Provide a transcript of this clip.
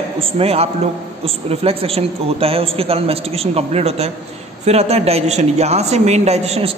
उसमें आप लोग उस रिफ्लेक्स एक्शन होता है, उसके कारण मैस्टिकेशन कंप्लीट होता है। फिर आता है डाइजेशन। यहाँ से मेन डाइजेशन।